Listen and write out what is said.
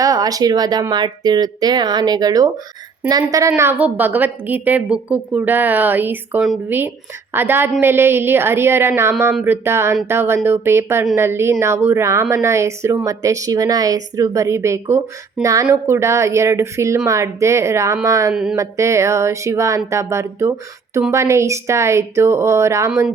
ಆಶೀರ್ವಾದ ಮಾಡ್ತಿರುತ್ತೆ ಆನೆಗಳು. ನಂತರ ನಾವು ಭಗವದ್ಗೀತೆ ಬುಕ್ಕು ಕೂಡ ಈಸ್ಕೊಂಡ್ವಿ. ಅದಾದಮೇಲೆ ಇಲ್ಲಿ ಹರಿಹರ ನಾಮಾಮೃತ ಅಂತ ಒಂದು ಪೇಪರ್ನಲ್ಲಿ ನಾವು ರಾಮನ ಹೆಸರು ಮತ್ತು ಶಿವನ ಹೆಸರು ಬರಿಬೇಕು. ನಾನು ಕೂಡ ಎರಡು ಫಿಲ್ ಮಾಡಿದೆ, ರಾಮ ಮತ್ತು ಶಿವ ಅಂತ ಬರೆದು. ತುಂಬಾ ಇಷ್ಟ ಆಯಿತು ರಾಮನ.